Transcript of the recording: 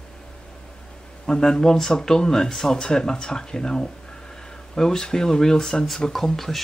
And then once I've done this, I'll take my tacking out. I always feel a real sense of accomplishment.